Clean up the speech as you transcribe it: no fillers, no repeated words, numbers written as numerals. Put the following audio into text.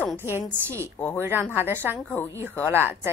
种天气，我会让它的伤口愈合了再。